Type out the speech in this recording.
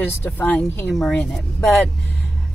To find humor in it. But